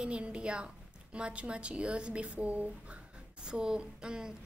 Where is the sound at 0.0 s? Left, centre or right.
Centre.